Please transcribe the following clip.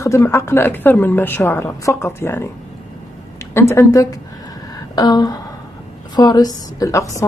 عقله أكثر من مشاعره فقط. يعني أنت عندك فارس الأغصان.